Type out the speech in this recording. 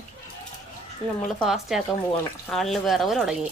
നമ്മൾ ഫാസ്റ്റ് ആക്കാൻ പോവാണ്. ആളിന് വിറവൽ തുടങ്ങി.